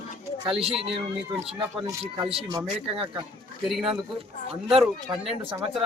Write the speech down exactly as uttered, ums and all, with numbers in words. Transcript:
కలిసి నేను మీతో చిన్నప్పటి నుంచి కలిసి మమేకంగా క- పెరిగినందుకు అందరూ పన్నెండు సంవత్సరాలు.